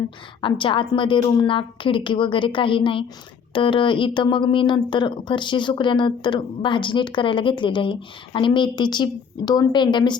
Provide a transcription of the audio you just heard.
आमच्या आतमध्ये रूमना खिडकी वगैरे काही नाही. तर इथं मग मी नंतर फरशी सुकल्यानंतर भाजी नीट करायला घेतलेली आहे आणि मेथीची 2 पेंड्या मी.